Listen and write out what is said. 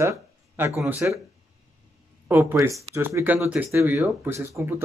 A conocer, o pues yo explicándote este video, pues es computador.